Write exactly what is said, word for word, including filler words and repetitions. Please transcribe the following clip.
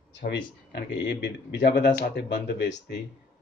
છવ્વીસ, કારણ કે એ બીજા બધા સાથે બંધ બેસતી.